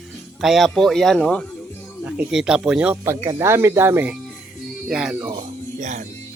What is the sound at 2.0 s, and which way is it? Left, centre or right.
Speech, centre.